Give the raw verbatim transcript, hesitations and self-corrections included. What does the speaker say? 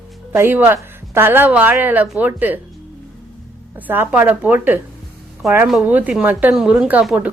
தைவா தலை வாழையில போட்டு சாப்பாடை போட்டு குழம்ப ஊற்றி மட்டன் முருங்கைக்காய் போட்டு.